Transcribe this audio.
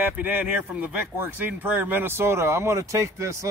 Happy Dan here from the Vicworks, Eden Prairie, Minnesota. I'm going to take this